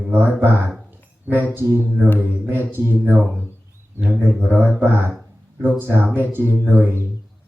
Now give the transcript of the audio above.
100 บาท แม่จีหนุ่ยแม่จีนง นะ100 บาท ลูกสาวแม่จีหนุ่ย